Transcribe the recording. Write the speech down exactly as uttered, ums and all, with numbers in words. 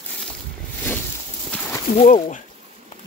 Whoa.